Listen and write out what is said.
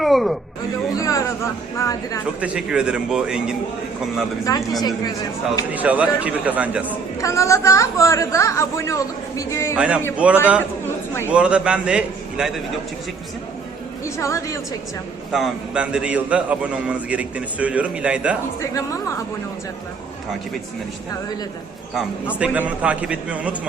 Öyle oluyor arada nadiren. Çok teşekkür ederim bu engin konularda bizi Ben teşekkür bilgilendirdiğin için. ederim. Sağ olsun. İnşallah 2-1 kazanacağız. Kanala da bu arada abone olup videoya yorum Aynen. Bu arada yapıp like atıp unutmayın. Bu arada ben de İlayda video çekecek misin? İnşallah reel çekeceğim. Tamam, ben de Reel'da abone olmanız gerektiğini söylüyorum. İlayda Instagram'a mı abone olacaklar? Takip etsinler işte. Ya öyle de. Tamam. Instagram'ını takip etmeyi unutmayın.